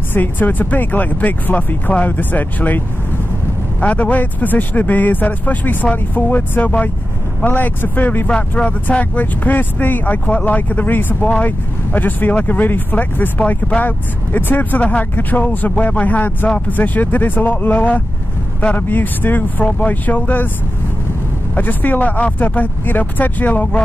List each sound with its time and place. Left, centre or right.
0.1 s speech: left
3.8 s speech: left
8.3 s speech: centre
21.5 s speech: left